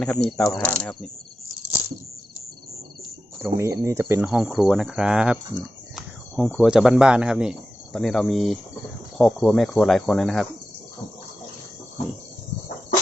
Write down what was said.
นะครับนี่เตาถ่านนะครับนี่ ตรงนี้นี่จะเป็นห้องครัวนะครับ ห้องครัวจะบ้านๆนะครับ นี่ ตอนนี้เรามี พ่อครัวแม่ครัวหลายคนแล้วนะครับ นี่